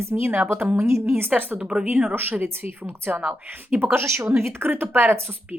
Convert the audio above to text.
Зміни, або там міністерство добровільно розширить свій функціонал і покаже, що воно відкрито перед суспільством.